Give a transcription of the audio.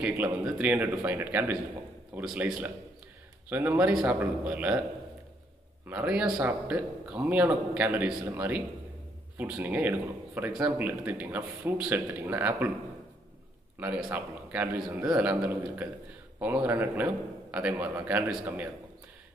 கேக்கில் வந்து 300 to 500 calories இருக்கும் ஒரு ஸ்லைஸில். ஸோ இந்த மாதிரி சாப்பிட்றதுக்கு பதிலாக நிறையா சாப்பிட்டு கம்மியான கேலரிஸில் மாதிரி ஃபுட்ஸ் நீங்கள் எடுக்கணும். ஃபார் எக்ஸாம்பிள் எடுத்துக்கிட்டிங்கன்னா, ஃப்ரூட்ஸ் எடுத்துக்கிட்டிங்கன்னா ஆப்பிள் நிறையா சாப்பிட்லாம், கேலரிஸ் வந்து அதில் அந்தளவுக்கு இருக்காது. பொமோகிரானட்லேயும் அதே மாதிரி தான் கேலரிஸ் கம்மியாக இருக்கும்.